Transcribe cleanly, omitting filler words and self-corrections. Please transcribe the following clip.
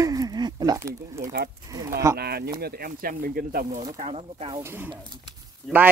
Thì cũng đổi thật, nhưng mà là nhưng mà em xem mình kia nó trồng rồi nó cao lắm, nó cao. Đây.